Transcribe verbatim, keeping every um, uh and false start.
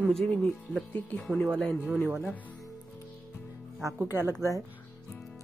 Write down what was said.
मुझे भी नहीं लगती कि होने वाला है, नहीं होने वाला। आपको क्या लगता है?